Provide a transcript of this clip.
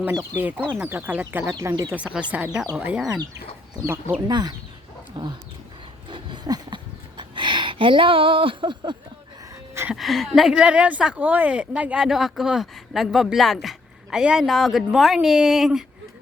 Manok dito, nagkakalat-kalat lang dito sa kalsada. Oh, ayan. Tumakbo na. Oh. Hello! Nagre-reels ako eh. Nag-ano ako, nagba-vlog. Ayan oh, good morning.